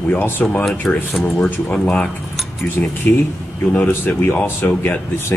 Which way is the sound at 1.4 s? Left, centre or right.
Centre.